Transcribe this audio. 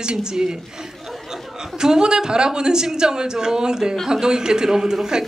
있으신지 두 분을 바라보는 심정을 좀 네, 감독님께 들어보도록 할게요.